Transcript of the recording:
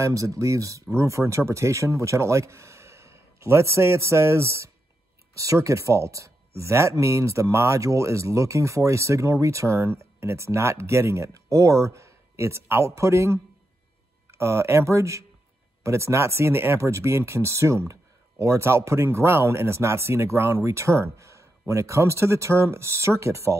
It leaves room for interpretation, which I don't like. Let's say it says circuit fault. That means the module is looking for a signal return and it's not getting it, or it's outputting amperage, but it's not seeing the amperage being consumed, or it's outputting ground and it's not seeing a ground return. When it comes to the term circuit fault,